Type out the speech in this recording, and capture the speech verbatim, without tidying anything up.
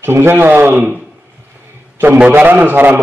중생은 좀 모자라는 사람은.